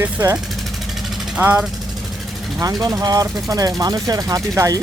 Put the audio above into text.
আর ভাঙ্গন হওয়ার পেছনে মানুষের হাতই দায়ী।